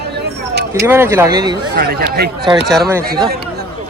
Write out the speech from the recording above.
किती महिन्याची लागलेली? 4.5. 4.5 महिन्याची का?